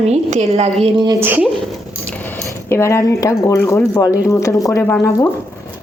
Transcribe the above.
আমি তেল লাগিয়ে নিয়েছি। এবার আমি এটা গোল গোল বলের মতন করে বানাবো।